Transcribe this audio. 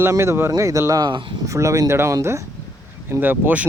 எல்லாமே இதை பாருங்கள், இதெல்லாம் ஃபுல்லாகவே இந்த இடம் வந்து இந்த போர்ஷன்.